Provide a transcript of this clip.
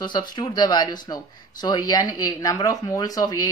So substitute the values now. So Na, number of moles of A.